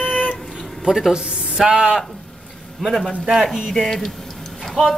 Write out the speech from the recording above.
ポテトさあ、まだまだ入れる。